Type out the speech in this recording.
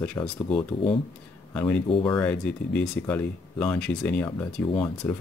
Such as to go to home, and when it overrides it, it basically launches any app that you want. So the